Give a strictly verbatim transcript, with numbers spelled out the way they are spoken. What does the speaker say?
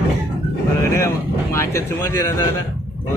Kalau ini macet semua sih rata-rata.